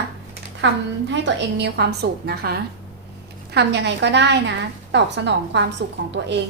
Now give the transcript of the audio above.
ทำให้ตัวเองมีความสุขนะคะ ทำยังไงก็ได้นะ ตอบสนองความสุขของตัวเอง